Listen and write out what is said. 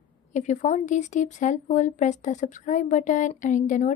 If you found these tips helpful, press the subscribe button and ring the